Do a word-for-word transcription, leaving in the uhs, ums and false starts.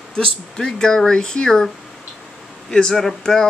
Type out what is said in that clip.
This big guy right here is at about